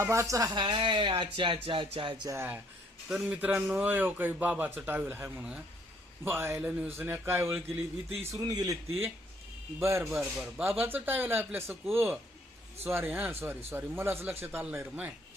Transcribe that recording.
बाबाचा आहे. अच्छा. तर मित्रांनो, यो काही बाबाचं टावेल आहे म्हणा. बायला न्यूसन्या काय ओळखली, इथे इसरून गेलीत ती. बर बर बर बाबाचं टावेल आहे आपल्या सकू. सॉरी हा, सॉरी सॉरी, मलाच लक्षात आलं नाही रे माय.